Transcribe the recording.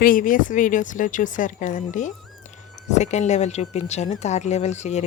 Previous వీడియోస్లో చూసారు కదండి, సెకండ్ లెవెల్ చూపించాను, third level clear.